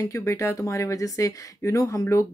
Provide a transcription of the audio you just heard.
You बेटा, तुम्हारे वजह से हम लोग।